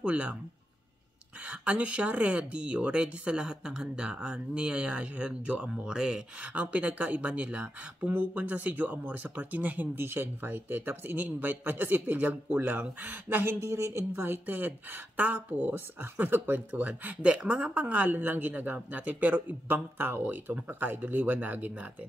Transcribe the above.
Kulang. Ano siya, ready, oh, ready sa lahat ng handaan. Niyaya siya ni Joe Amore. Ang pinagkaiba nila, pumupunta si Joe Amore sa party na hindi siya invited. Tapos ini-invite pa niya si Pilyang Kulang na hindi rin invited. Tapos, ang nagkwentuhan. Hindi, mga pangalan lang ginagamit natin, pero ibang tao ito, mga ka-idol, liwanagin natin.